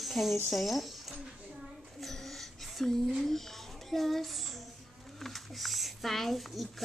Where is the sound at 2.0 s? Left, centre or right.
Centre.